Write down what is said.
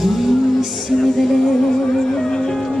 Veleni.